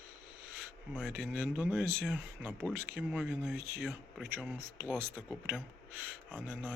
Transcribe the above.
Made in Indonesia, на польській мові навіть є, причому в пластику прям, а не на